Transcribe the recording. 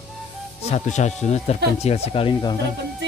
Satu-satunya terpencil sekali nih kawan-kawan.